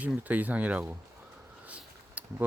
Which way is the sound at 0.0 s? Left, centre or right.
Right.